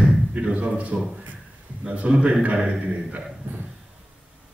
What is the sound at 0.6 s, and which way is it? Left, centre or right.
A man's voice, right.